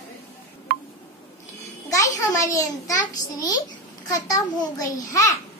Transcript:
Guys, हमारी अंताक्षरी खत्म हो गई है।